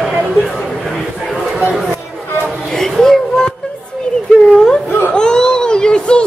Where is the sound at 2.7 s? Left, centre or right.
Centre.